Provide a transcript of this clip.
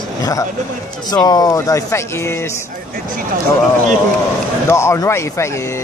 Yeah. So the effect is the on right effect is.